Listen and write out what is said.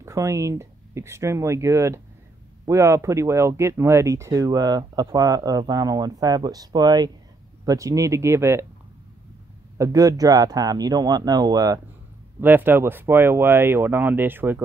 Cleaned extremely good. We are pretty well getting ready to apply a vinyl and fabric spray, but you need to give it a good dry time. You don't want no leftover spray away or non-dishwasher.